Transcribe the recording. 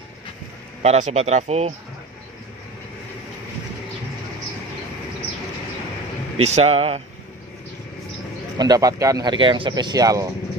Para sobat Travo bisa mendapatkan harga yang spesial.